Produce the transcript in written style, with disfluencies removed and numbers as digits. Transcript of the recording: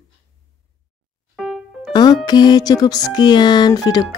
Oke, cukup sekian video.